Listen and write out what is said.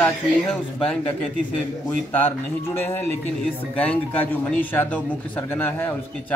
हुई है उस बैंक डकैती से कोई तार नहीं जुड़े हैं, लेकिन इस गैंग का जो मनीष यादव मुख्य सरगना है और उसके